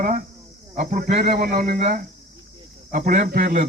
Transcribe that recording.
అప్పుడు పేరు ఏమన్నా ఉన్నిందా? అప్పుడు ఏం పేరు లేదు.